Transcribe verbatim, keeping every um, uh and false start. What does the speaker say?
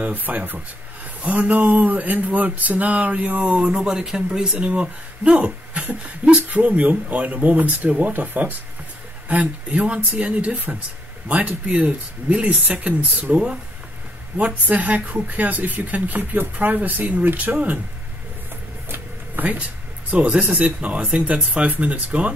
Firefox. Oh no, end world scenario, nobody can breathe anymore. No, use Chromium, or in a moment still Waterfox, and you won't see any difference. Might it be a millisecond slower? What the heck, who cares if you can keep your privacy in return? Right? So this is it now. I think that's five minutes gone.